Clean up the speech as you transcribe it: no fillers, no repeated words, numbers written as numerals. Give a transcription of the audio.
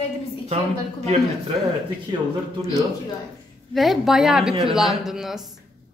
Biz 2 yıldır Tam 1 kullanıyoruz. litre, evet, 2 yıldır duruyor. 1 kiloymuş. Ve bayağı bir kullandınız.